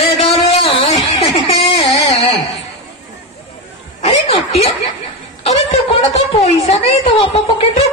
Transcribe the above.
ଆରେ ନଟିଆ, ଆରେ ତୁ କଣ ତୋ ପଇସା ନେଇ ତୋ ବାପା ପକେଟରୁ?